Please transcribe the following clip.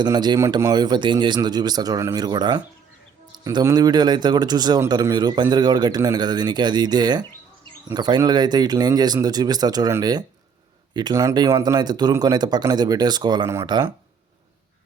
ఏదైనా చేయమంటే మా వైఫ్ అయితే ఏం చేసిందో చూపిస్తా చూడండి మీరు కూడా. ఇంతకుముందు వీడియోలో అయితే కూడా చూసే ఉంటారు మీరు, పందిరి కూడా కట్టినాను కదా దీనికి, అది ఇదే. ఇంకా ఫైనల్గా అయితే వీటిని ఏం చేసిందో చూపిస్తా చూడండి. ఇట్లా అంటే ఈ వంతన అయితే తురుముకొని అయితే పక్కన అయితే పెట్టేసుకోవాలన్నమాట.